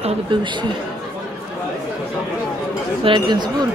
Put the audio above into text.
Odbył się w Regensburgu.